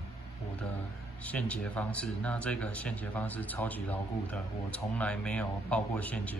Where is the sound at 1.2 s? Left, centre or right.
Centre.